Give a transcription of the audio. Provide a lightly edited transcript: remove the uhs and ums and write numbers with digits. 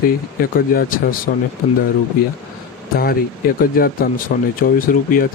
1615 રૂપિયા. ધારી 1324 રૂપિયા.